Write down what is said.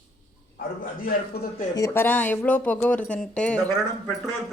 அதி அற்புதத்தை இது பாரு எவ்வளோ புகை வருதுன்ட்டு. இந்த வருடம் பெற்றோர்.